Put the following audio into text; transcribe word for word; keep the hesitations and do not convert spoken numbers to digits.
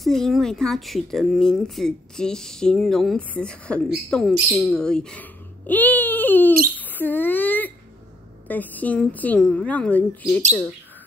是因为他取的名字及形容词很动听而已。一时的心境让人觉得。